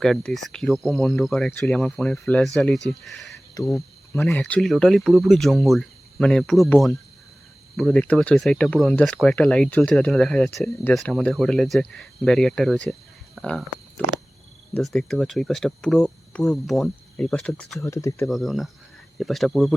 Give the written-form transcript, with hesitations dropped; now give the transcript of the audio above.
At this, কীরকম অন্ধকার। Actually আমার ফোনের ফ্ল্যাশ জ্বালিয়েছি তো, মানে অ্যাকচুয়ালি টোটালি পুরোপুরি জঙ্গল, মানে পুরো বন, পুরো দেখতে পাচ্ছ। এই সাইডটা পুরো জাস্ট কয়েকটা লাইট জ্বলছে, তার জন্য দেখা যাচ্ছে। জাস্ট আমাদের হোটেলের যে ব্যারিয়ারটা রয়েছে, তো জাস্ট দেখতে পাচ্ছ ওই পাশটা পুরো পুরো বন। এই পাশটা হয়তো দেখতে পাবেও না, এই পাশটা পুরোপুরি।